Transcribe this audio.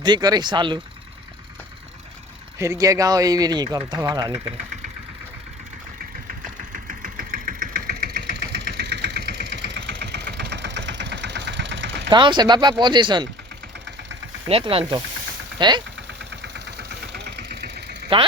બધી કરી ચાલુ. ફિર ગયા ગાવ એવી રહી કર ધવાડા નીકળે. કામ છે બાપા પોઝિશન નેત વાંધો હે. કાં?